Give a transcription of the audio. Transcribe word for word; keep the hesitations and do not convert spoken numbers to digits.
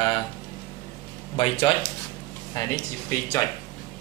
បីចុចហើយនេះជាពីរចុច។